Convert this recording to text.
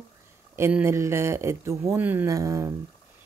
ان الدهون.